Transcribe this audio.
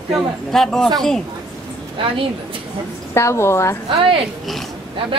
Tá bom assim? Tá linda. Tá boa. Oi.